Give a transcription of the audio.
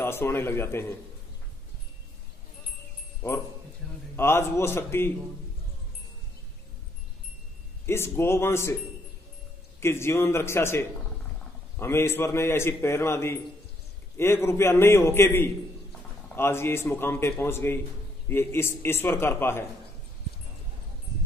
आंसू आने लग जाते हैं। और आज वो शक्ति इस गोवंश की जीवन रक्षा से हमें ईश्वर ने ऐसी प्रेरणा दी, एक रुपया नहीं होके भी आज ये इस मुकाम पे पहुंच गई। ये इस ईश्वर कृपा है।